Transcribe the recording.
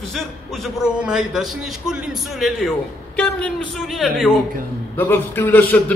الفجر وجبروهم هيدا. شكون اللي مسؤول عليهم؟ كاملين مسؤولين عليهم. دابا الفقيه ولا شاد.